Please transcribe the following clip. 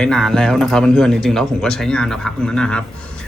นานแล้วนะครับเพื่อนๆจริงๆแล้วผมก็ใช้งานมาพักนึงแล้วนะครับ